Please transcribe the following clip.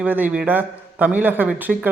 இணைவதை விட தமிழக வெற்றிக்.